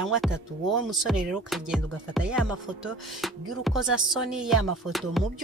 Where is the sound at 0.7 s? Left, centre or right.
Centre.